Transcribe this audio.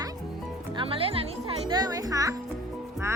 เอามาเล่นอันนี้สไลเดอร์ไหมคะ มา